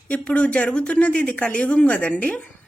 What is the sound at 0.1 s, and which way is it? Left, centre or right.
Speech, left.